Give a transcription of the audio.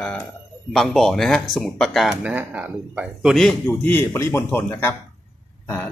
บางบ่อนะฮะสมุทรปราการนะฮะลืมไป ตัวนี้อยู่ที่ปริมณฑลนะครับ